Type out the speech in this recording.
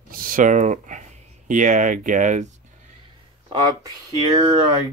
So, yeah, guys. Up here I